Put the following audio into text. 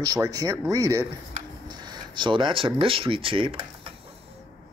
So I can't read it. So that's a mystery tape.